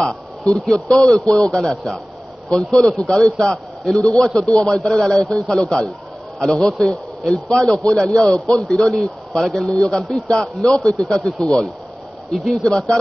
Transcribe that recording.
Surgió todo el juego canalla. Con solo su cabeza, el uruguayo tuvo a maltraer a la defensa local. A los 12, el palo fue el aliado de Pontiroli para que el mediocampista no festejase su gol. Y 15 más tarde,